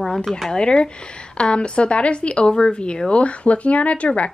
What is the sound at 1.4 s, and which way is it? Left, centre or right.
Speech, left.